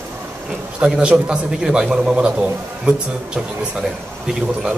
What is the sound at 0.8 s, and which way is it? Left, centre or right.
Speech, centre.